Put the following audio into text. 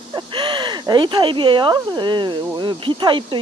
A 타입이에요. B 타입도.